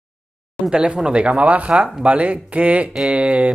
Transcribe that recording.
Un teléfono de gama baja, ¿vale? Que